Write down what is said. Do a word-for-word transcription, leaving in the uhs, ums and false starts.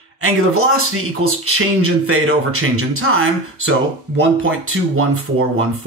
Angular velocity equals change in theta over change in time, so one point two one four one four.